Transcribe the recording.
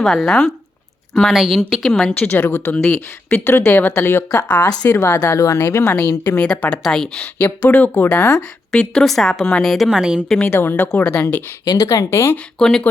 వల్ల మన ఇంటికి మంచి జరుగుతుంది. పితృదేవతల యొక్క ఆశీర్వాదాలు అనేవి మన ఇంటి మీద పడతాయి. ఎప్పుడూ కూడా పితృశాపం అనేది మన ఇంటి మీద ఉండకూడదండి. ఎందుకంటే కొన్ని.